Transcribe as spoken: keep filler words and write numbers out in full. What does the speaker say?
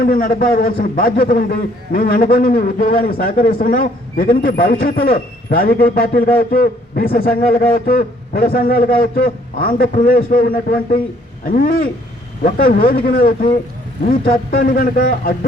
నడపాల్సిన బాధ్యత ఉంది. మేము అనుకోని మీ ఉద్యోగానికి సహకరిస్తున్నాం. ఇక నుంచి భవిష్యత్తులో రాజకీయ పార్టీలు కావచ్చు, బీసీ సంఘాలు కావచ్చు, కుల సంఘాలు కావచ్చు, ఆంధ్రప్రదేశ్లో ఉన్నటువంటి అన్ని ఒక వేదిక మీద వచ్చి ఈ చట్టాన్ని కనుక అడ్డు.